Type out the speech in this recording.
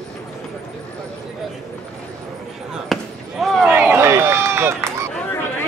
8.